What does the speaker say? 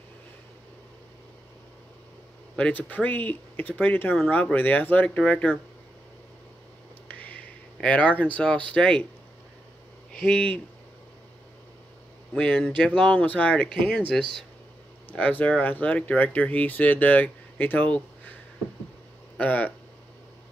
But it's a predetermined rivalry. The athletic director at Arkansas State, when Jeff Long was hired at Kansas as their athletic director, he said, he told